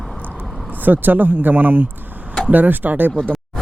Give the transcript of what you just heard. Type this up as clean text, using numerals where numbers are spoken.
So చలో ఇంకా మనం డైరెక్ట్ స్టార్ట్ అయిపోతాం.